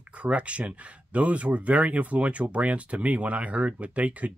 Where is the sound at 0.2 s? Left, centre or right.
Right.